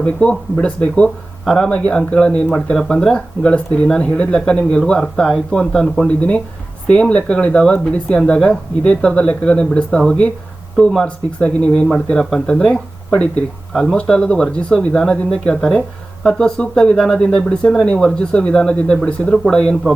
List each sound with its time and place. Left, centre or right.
0.0 s speech: centre
1.5 s speech: centre
1.7 s speech: centre
13.9 s speech: centre